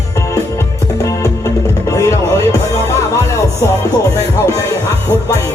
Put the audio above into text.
พี่น้องเอ๋ย เพิ่นว่ามา มาแล้วสองตัวแม่เฒ่าใจหักคนไว้